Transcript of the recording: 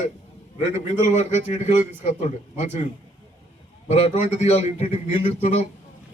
రెండు బిందెలు పట్టుకొచ్చి ఇటుకలే తీసుకొస్తుండే మంచినీళ్ళు. మరి అటువంటిది ఇవాళ ఇంటింటికి నీళ్ళు ఇస్తున్నాం.